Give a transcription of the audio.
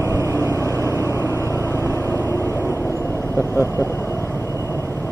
(no speech)